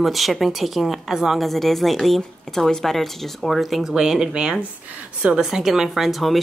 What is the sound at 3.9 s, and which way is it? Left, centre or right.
Speech, centre.